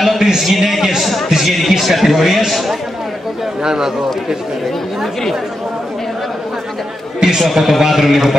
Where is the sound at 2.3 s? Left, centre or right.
Centre.